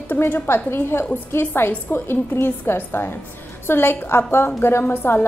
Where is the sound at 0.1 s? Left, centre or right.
Left.